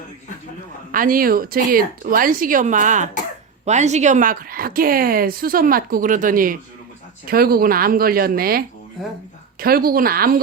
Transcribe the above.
아니 저기 완식이 엄마 그렇게 수선 맞고 그러더니 결국은 암 걸렸네. 예? 결국은 암.